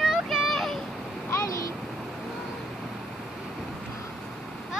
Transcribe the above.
Okay. Ellie.